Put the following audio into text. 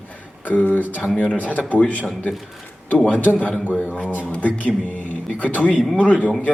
그 장면을 살짝 보여주셨는데 또 완전 다른 거예요. 느낌이. 그 두 인물을 연기.